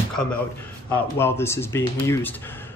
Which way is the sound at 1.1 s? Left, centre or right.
Centre.